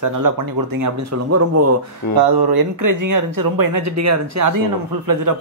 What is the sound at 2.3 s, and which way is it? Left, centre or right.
Speech, right.